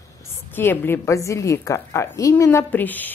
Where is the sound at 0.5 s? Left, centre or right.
Centre.